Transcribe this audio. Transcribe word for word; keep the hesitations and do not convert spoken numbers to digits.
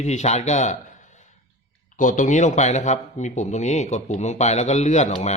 วิธีชาร์จก็ กดตรงนี้ลงไปนะครับ มีปุ่มตรงนี้กดปุ่มลงไปแล้วก็เลื่อนออกมา